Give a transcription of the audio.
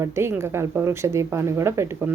ఇంకా కల్పవృక్ష దీపాన్ని కూడా పెట్టుకున్నాను.